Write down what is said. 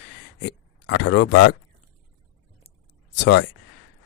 18 ভাগ 6।